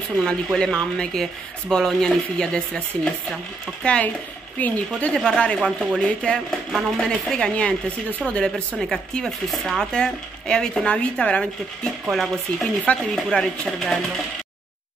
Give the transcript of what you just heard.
Sono una di quelle mamme che sbolognano i figli a destra e a sinistra, ok? Quindi potete parlare quanto volete, ma non me ne frega niente, siete solo delle persone cattive e frustrate e avete una vita veramente piccola così, quindi fatevi curare il cervello.